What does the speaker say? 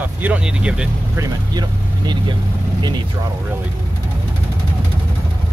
You don't need to give it pretty much, you don't need to give any throttle really.